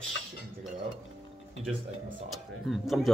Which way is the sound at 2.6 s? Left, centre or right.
Centre.